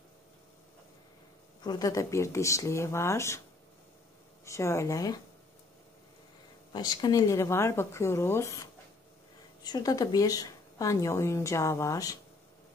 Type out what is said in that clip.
Burada da bir dişliği var. Şöyle. Başka neleri var bakıyoruz. Şurada da bir banyo oyuncağı var.